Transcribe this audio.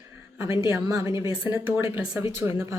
അവന്റെ അമ്മ അവനെ വ്യസനത്തോടെ പ്രസവിച്ചു എന്ന്.